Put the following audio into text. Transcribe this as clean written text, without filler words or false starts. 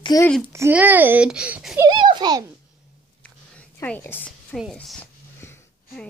Good, good view of him. Here he is. Here he is. Here.